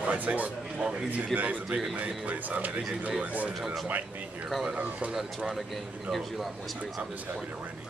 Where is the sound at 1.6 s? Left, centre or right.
Right.